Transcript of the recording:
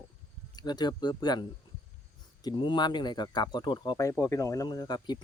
เลอะเทอะเปื้อเปื้อน กินมูมมามจั่งใดก็กราบขอโทษขออภัยพ่อพี่น้องไว้นำเด้อครับคลิป